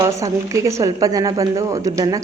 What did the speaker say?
ಸಂಖ್ಯೆಗೆ ಸ್ವಲ್ಪ ಜನ ಬಂದು ದುಡ್ಡನ್ನು.